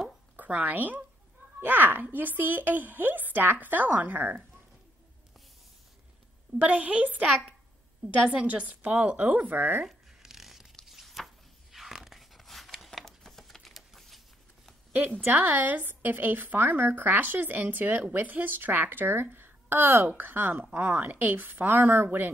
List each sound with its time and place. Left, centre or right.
0.4 s speech: right
6.6 s speech: right
8.3 s speech: right
9.8 s a sound: centre
13.0 s typing: centre
15.2 s speech: right